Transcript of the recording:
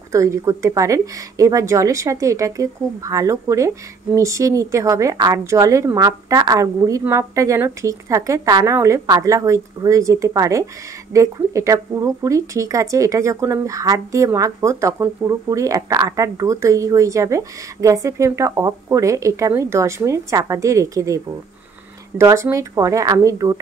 তৈরি করতে পারেন। এবার জলের সাথে এটাকে খুব ভালো করে মিশিয়ে নিতে হবে। আর জলের মাপটা আর গুঁড়ির মাপটা যেন ঠিক থাকে, তা না হলে পাতলা হয়ে যেতে পারে। দেখুন এটা পুরোপুরি ঠিক আছে। এটা যখন আমি হাত দিয়ে মাখবো তখন পুরোপুরি একটা আটার ডো তৈরি হয়ে যাবে। গ্যাসের ফ্লেমটা অফ করে এটা আমি 10 মিনিট চাপা দিয়ে রেখে দেব। 10 মিনিট পরে আমি ডোটা